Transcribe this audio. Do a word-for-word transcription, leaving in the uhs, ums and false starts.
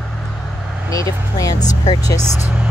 Native plants purchased.